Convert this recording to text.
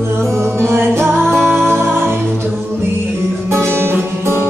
Love of my life, don't leave me.